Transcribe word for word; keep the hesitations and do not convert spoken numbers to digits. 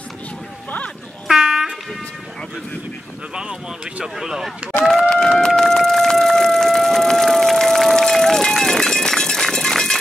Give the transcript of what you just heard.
Das war noch mal ein richtiger Brüller.